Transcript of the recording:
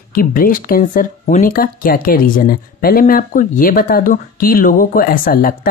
कि breast cancer होने का क्या क्या रीज़न है। पहले मैं आपको ये बता दूं कि लोगों को ऐसा लगता